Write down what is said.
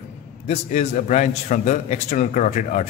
This is a branch from the external carotid artery.